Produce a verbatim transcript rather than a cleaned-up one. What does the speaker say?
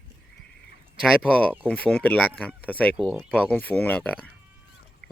ใช้พ่อคุมฝูงเป็นหลักครับ ถ้าใส่คู่พ่อคุมฝูงแล้วก็